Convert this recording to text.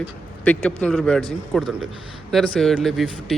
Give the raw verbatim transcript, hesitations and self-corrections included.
Pickup എന്നുള്ളൊരു badging കൊടുത്തിട്ടുണ്ട്. നേരെ സൈഡിൽ വി ഫിഫ്റ്റി.